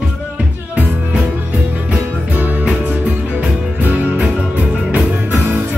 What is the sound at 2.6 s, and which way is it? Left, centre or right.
Music, centre.